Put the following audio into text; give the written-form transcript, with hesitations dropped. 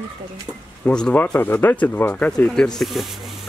Может, два тогда? Дайте два. Катя и персики.